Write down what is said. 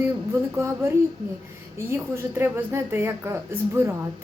Великогабаритні, і їх вже треба, знаєте, як збирати.